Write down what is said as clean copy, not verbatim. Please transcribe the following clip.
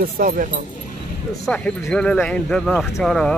السابقة. صاحب الجلالة عندما اختارها.